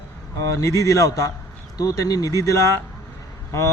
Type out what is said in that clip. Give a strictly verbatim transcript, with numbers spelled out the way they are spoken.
अ, निधी दिला होता, तो त्यांनी निधी दिला. अ,